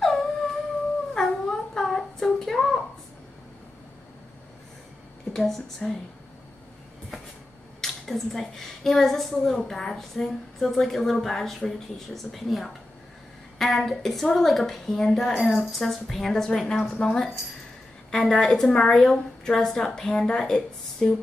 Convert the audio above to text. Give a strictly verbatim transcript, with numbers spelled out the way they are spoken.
Oh, I want that. It's so cute. It doesn't say. It doesn't say. Anyways, this is a little badge thing. So it's like a little badge for your t-shirt. It's a penny up. And it's sort of like a panda, and I'm obsessed with pandas right now at the moment. And uh, it's a Mario dressed up panda. It's super.